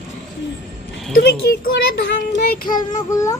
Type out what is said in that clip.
তুমি কি করে ভাঙলে এই খেলনাগুলো?